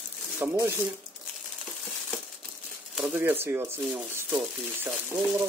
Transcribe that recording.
В таможне. Продавец ее оценил $150.